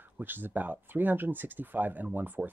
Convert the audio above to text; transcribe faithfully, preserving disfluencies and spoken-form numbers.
which is about three hundred sixty-five and one fourth.